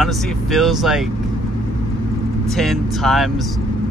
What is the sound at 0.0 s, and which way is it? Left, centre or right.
Speech, centre.